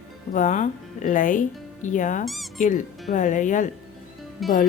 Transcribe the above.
வ லை ய இல் வளையல்.